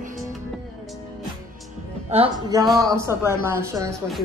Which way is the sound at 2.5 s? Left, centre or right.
Centre.